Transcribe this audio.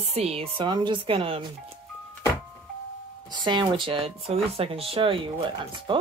See, so I'm just gonna sandwich it so at least I can show you what I'm supposed